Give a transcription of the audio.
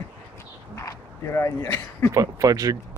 Пиранья. Поджиг.